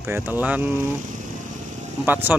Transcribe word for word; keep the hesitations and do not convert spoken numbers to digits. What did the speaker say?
Betelan empat son.